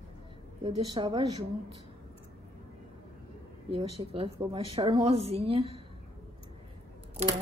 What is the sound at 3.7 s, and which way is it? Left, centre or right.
A woman's voice, centre.